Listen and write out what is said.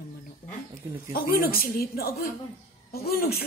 Agoy, nagsilip na. Agoy. Agoy, nagsilip.